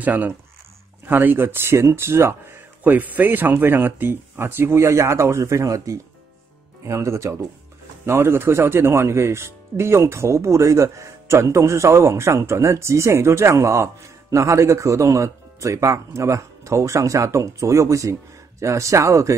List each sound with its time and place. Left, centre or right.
0.0 s speech: right
2.8 s speech: right